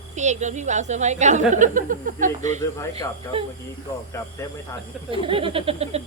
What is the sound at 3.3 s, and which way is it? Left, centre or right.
Speech, centre.